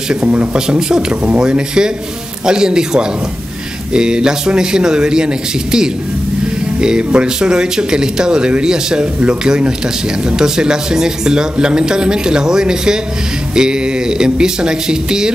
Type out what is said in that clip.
Como nos pasa a nosotros, como ONG, alguien dijo algo. Las ONG no deberían existir, por el solo hecho que el Estado debería hacer lo que hoy no está haciendo. Entonces, lamentablemente las ONG empiezan a existir.